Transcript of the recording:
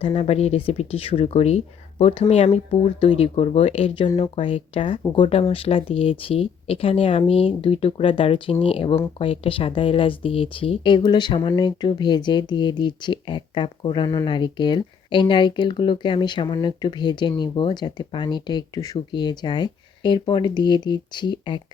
না বাড়িয়ে রেসিপিটি শুরু করি। প্রথমে আমি পুর তৈরি করব, এর জন্য কয়েকটা গোটা মশলা দিয়েছি। এখানে আমি 2 টুকরা দারুচিনি এবং কয়েকটা সাদা এলাচ দিয়েছি। এগুলো সামান্য একটু ভেজে দিয়ে দিচ্ছি 1 কাপ কোরানো নারিকেল। এই নারিকেলগুলোকে আমি সামান্য একটু ভেজে নিব যাতে পানিটা একটু শুকিয়ে যায়। এরপর দিয়ে দিচ্ছি 1